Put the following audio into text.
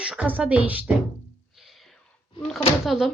Şu kasa değişti. Bunu kapatalım.